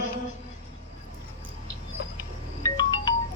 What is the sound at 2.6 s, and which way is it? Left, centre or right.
Music, centre.